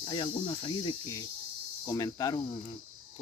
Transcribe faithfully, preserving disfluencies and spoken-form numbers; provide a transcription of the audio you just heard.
Hay algunas ahí de que comentaron.